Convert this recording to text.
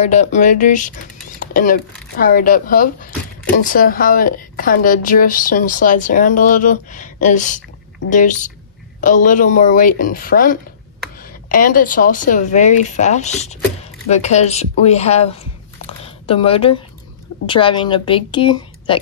Powered up motors and a powered up hub. And so how it kind of drifts and slides around a little is there's a little more weight in front, and it's also very fast because we have the motor driving a big gear that